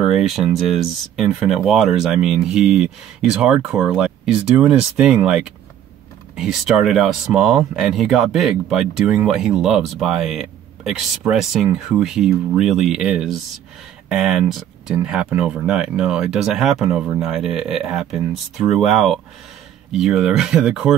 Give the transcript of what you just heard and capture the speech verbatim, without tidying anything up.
Is Infinite Waters. I mean, he he's hardcore. Like, he's doing his thing. Like, he started out small and he got big by doing what he loves, by expressing who he really is. And it didn't happen overnight. No, it doesn't happen overnight. It, it happens throughout your the, the course.